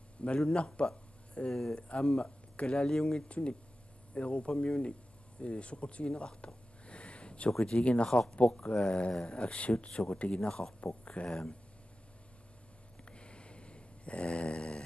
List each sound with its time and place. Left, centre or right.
0.2 s a man's voice: left
0.8 s a sound: centre
1.5 s speech: centre
1.8 s speech: left
3.3 s speech: left
8.1 s speech: centre
13.1 s snoring: left